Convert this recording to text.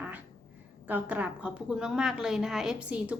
ก็กราบขอบพระคุณมาก ๆ เลยนะคะ FC ทุก